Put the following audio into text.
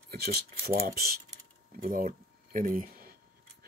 It just flops without any.